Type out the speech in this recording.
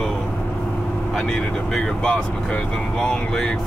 I needed a bigger box because them long leg